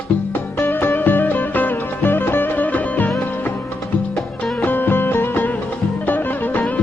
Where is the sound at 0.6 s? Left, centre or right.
Left.